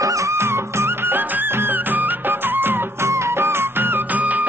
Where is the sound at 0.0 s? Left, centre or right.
Right.